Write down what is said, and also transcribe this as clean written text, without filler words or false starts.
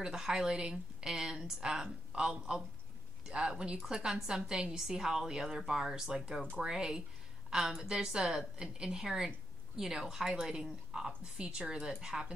To the highlighting, and I'll when you click on something, you see how all the other bars like go gray. There's an inherent, highlighting feature that happens.